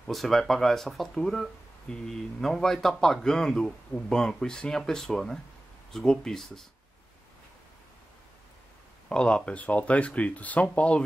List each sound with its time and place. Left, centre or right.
0.0 s speech: centre
9.1 s speech: centre